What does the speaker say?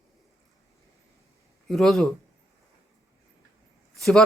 ఈరోజు శివ.